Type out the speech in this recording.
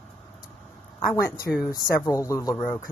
I went through several LuLaRoe